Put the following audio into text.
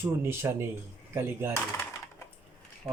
নিশা নেই ক্যালিগারি।